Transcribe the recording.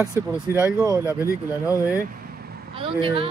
Por decir algo, la película, ¿no? De ¿A dónde va?